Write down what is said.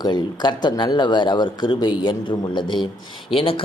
கர்த்தர் நல்லவர், அவர் கிருபை என்றும் உள்ளது. எனக்கு.